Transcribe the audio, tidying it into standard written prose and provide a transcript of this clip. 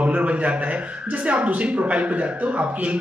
बन जाता है। जैसे आप दूसरी प्रोफाइल पर जाते हो आपकी।